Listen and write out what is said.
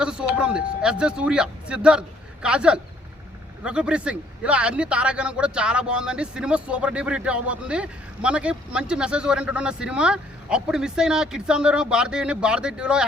Super ఉంది. SJ సూర్య, సిద్ధార్థ్, కాజల్, రకుల్ ప్రీత్ సింగ్ ఇలా అన్ని తారాగణం కూడా చాలా బాగుందండి. Cinema super duper hit అవబోతుంది. మనకి మంచి మెసేజ్ ఓరియంటెడ్ ఉన్న సినిమా. అప్పుడు మిస్ అయిన కిడ్స్ అందరూ భారతీయుని భారతీయ టీవీలో.